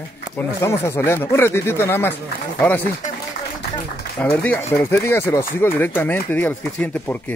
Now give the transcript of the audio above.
Pues nos estamos asoleando. Un ratitito nada más. Ahora sí. A ver, diga, pero usted dígaselo a sus hijos directamente, dígales qué siente, porque...